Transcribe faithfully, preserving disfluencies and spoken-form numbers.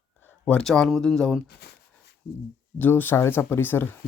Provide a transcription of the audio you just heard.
वरच्या हॉलमधून जाऊन जो शाळेचा परिसर.